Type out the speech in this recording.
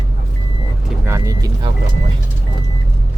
ทีมงานนี้กินข้าวกล่องไว้